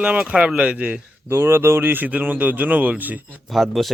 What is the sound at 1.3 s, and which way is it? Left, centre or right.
Speech, right.